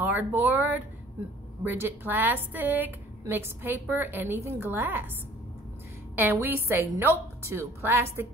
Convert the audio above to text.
Cardboard, rigid plastic, mixed paper, and even glass. And we say nope to plastic.